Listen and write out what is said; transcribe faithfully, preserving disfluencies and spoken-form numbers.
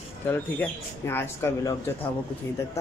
चलो ठीक है, यहाँ आज का व्लॉग जो था वो कुछ यहीं तक था।